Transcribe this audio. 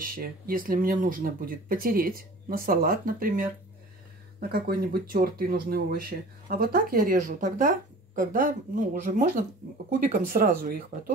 Если мне нужно будет потереть на салат, например, на какой-нибудь тертые нужны овощи. А вот так я режу тогда, когда, ну, уже можно кубиком сразу их потом.